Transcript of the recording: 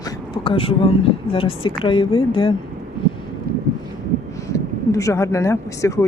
Покажу вам зараз ці краєвиди. Дуже гарне небо сьогодні.